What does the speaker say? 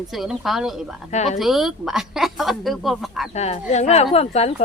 ซื้อนำเขาเลยบาท ค่ะ บ่ถืกบาท บ่ถืกกว่าบาท ค่ะ เรื่องราวความฝัน